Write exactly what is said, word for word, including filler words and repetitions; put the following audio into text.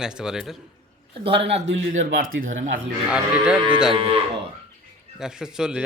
আসতে পারে এটার? ধরেন আর দুই লিটার বাড়তি ধরেন, আট লিটার। আট লিটার দুধ আসবে। হ্যাঁ। একশো চল্লিশ।